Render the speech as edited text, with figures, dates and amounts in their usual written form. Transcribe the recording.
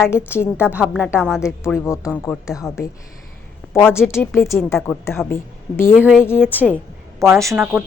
আগে চিন্তা ভাবনাটা আমাদের পরিবর্তন করতে হবে, পজিটিভলি চিন্তা করতে হবে। বিয়ে হয়ে গিয়েছে, পড়াশোনা করতে।